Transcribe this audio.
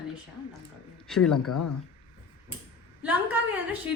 Malaysia, ಲಂಕಾವಿ. Sri Lanka. ಲಂಕಾವಿ ಅಂದ್ರೆ.